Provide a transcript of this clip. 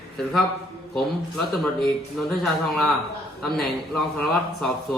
สวัสดีครับ ผมร้อยตำรวจเอกนนทชาทองลา ตำแหน่งรองสารวัตรสอบสวน